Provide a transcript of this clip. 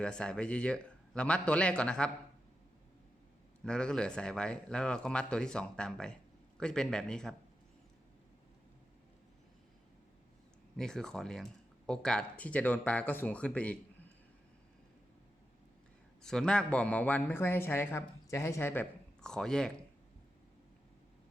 ลือสายไว้เยอะๆเรามัดตัวแรกก่อนนะครับ แล้วเราก็เหลือสายไว้แล้วเราก็มัดตัวที่2ตามไปก็จะเป็นแบบนี้ครับ นี่คือขอเลี้ยงโอกาสที่จะโดนปลาก็สูงขึ้นไปอีก ส่วนมากบ่อหมอวันไม่ค่อยให้ใช้ครับจะให้ใช้แบบขอแยก